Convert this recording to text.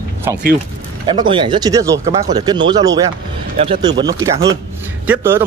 Phẳng phiu. Em đã có hình ảnh rất chi tiết rồi, các bác có thể kết nối Zalo với em, em sẽ tư vấn nó kỹ càng hơn. Tiếp tới.